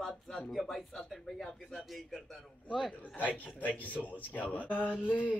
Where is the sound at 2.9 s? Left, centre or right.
Left.